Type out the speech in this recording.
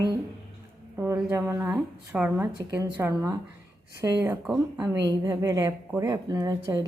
Role যেমন হয় Sharma, chicken Sharma, সেই রকম আমি এইভাবে র্যাপ করে আপনারা চাইলে।